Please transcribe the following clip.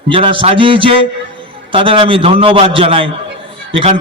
যারা সাজিয়েছে তাদের আমি ধন্যবাদ জানাই। এখান।